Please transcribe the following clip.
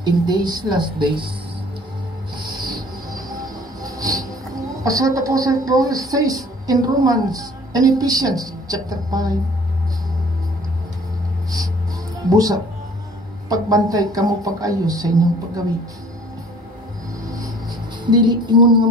In these last days. As what Apostle Paul says in Romans and Ephesians chapter 5. Busa, pagbantay kamo pag-ayos sa inyong paggawi. Dili ingon nga.